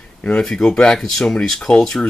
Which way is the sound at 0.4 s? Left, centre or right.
Centre.